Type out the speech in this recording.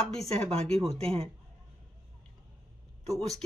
भी सहभागी होते हैं तो उसके।